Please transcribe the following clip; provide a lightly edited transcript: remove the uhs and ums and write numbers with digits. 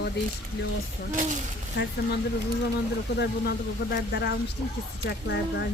Hava değişikliği olsun. Kaç zamandır, uzun zamandır o kadar bunaldık, o kadar daralmıştım ki sıcaklardan.